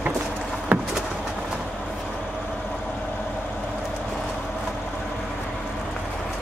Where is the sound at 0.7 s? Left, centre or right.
Right.